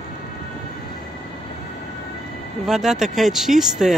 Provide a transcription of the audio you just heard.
Вода такая чистая.